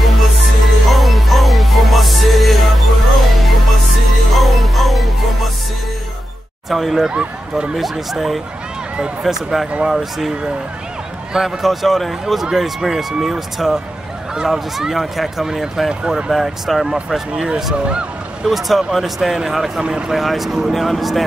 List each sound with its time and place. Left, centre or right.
0.0 s music: centre
6.7 s speech: centre
7.1 s speech: centre
8.1 s speech: centre
11.3 s speech: centre
16.3 s speech: centre
17.7 s speech: centre
18.4 s speech: centre
19.8 s speech: centre
20.2 s speech: centre